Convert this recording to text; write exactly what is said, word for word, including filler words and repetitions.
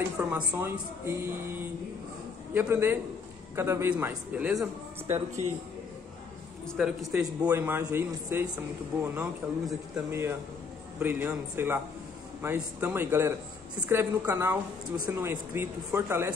Informações e, e aprender cada vez mais, beleza? Espero que espero que esteja boa a imagem aí, não sei se é muito boa ou não, que a luz aqui tá meio brilhando, sei lá. Mas tamo aí, galera. Se inscreve no canal se você não é inscrito, fortalece.